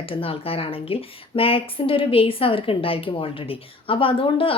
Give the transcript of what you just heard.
പറ്റുന്ന ആൾക്കാരാണെങ്കിൽ മാത്സിന്റെ ഒരു ബേസ് അവർക്ക് ഉണ്ടായിരിക്കും ഓൾറെഡി. അപ്പോൾ അതുകൊണ്ട്.